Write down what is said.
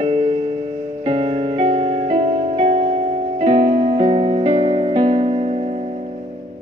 (no speech)